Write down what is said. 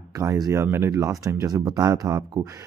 Guys यार मैंने last time जैसे बताया था आपको।